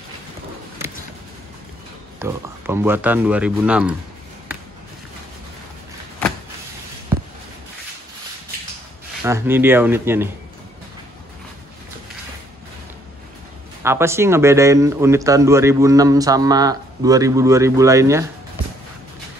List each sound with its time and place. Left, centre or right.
2.1 s speech: centre
9.2 s speech: centre
13.8 s speech: centre